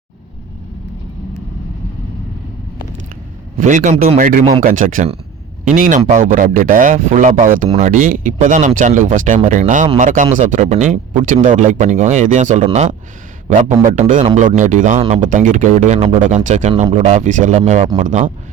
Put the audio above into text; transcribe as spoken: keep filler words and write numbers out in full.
Welcome to My Dream Home Construction. இன்றைக்கி நம்ம பார்க்க போகிற அப்டேட்டை ஃபுல்லாக பார்க்கறதுக்கு முன்னாடி இப்போ தான் நம்ம சேனலுக்கு ஃபஸ்ட் டைம் வரீங்கன்னா மறக்காமல் சப்ஸ்கிரைப் பண்ணி பிடிச்சிருந்தா ஒரு லைக் பண்ணிக்கோங்க. எதையும் சொல்கிறேன்னா, வேப்பம்பட்டுன்றது நம்மளோட நேட்டிவ் தான். நம்ம தங்கியிருக்க வீடு, நம்மளோட கன்ஸ்ட்ரக்ஷன், நம்மளோட ஆஃபீஸ் எல்லாமே வேப்பம்பட்டு தான்.